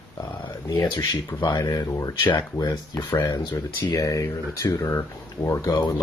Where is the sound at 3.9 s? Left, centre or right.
Left.